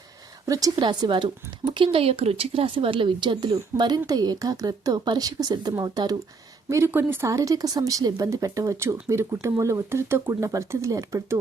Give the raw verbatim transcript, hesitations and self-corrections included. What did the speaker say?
వృశ్చిక రాశివారు. ముఖ్యంగా ఈ యొక్క వృశ్చిక రాశి వారిలో విద్యార్థులు మరింత ఏకాగ్రతతో పరీక్షకు సిద్ధమవుతారు. మీరు కొన్ని శారీరక సమస్యలు ఇబ్బంది పెట్టవచ్చు. మీరు కుటుంబంలో ఒత్తిడితో కూడిన పరిస్థితులు ఏర్పడుతూ.